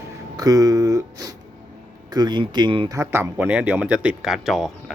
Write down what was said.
คือจริงๆ ถ้าต่ำกว่านี้เดี๋ยวมันจะติดการ์ดจอนะ